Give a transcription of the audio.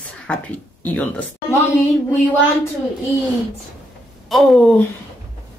Happy. You understand? Mommy, we want to eat. Oh.